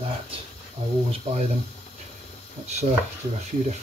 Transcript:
That I always buy them. Let's do a few different.